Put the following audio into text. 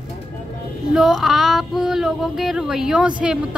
लो आप लोगों के रवैयों से।